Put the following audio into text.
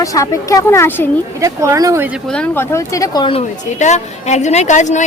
সাপেক্ষে এখন আসেনি। এটা করানো হয়েছে, প্রধান কথা হচ্ছে এটা করানো হয়েছে, এটা একজনের কাজ নয়।